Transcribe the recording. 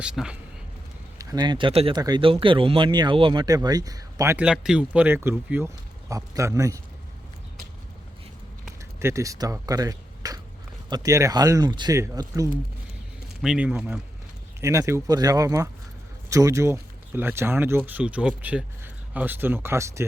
કૃષ્ણ. અને જતાં જતાં કહી દઉં કે રોમાનિયા આવવા માટે ભાઈ 5 લાખથી ઉપર એક રૂપિયો આપતા નહીં. That is the correct. અત્યારે હાલનું છે આટલું મિનિમમ એમ. એનાથી ઉપર જવામાં જોજો, પેલા જાણજો શું જોબ છે, આ વસ્તુનું ખાસ ધ્યાન.